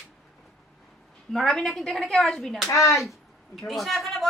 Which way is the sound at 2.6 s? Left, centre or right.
Left.